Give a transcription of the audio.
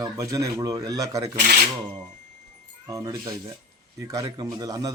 ಭಜನೆಗಳು, ಎಲ್ಲ ಕಾರ್ಯಕ್ರಮಗಳು ನಡೀತಾ ಇದೆ. ಈ ಕಾರ್ಯಕ್ರಮದಲ್ಲಿ ಅನ್ನ.